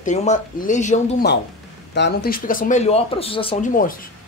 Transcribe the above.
Tem uma Legião do Mal, tá? Não tem explicação melhor para a associação de monstros.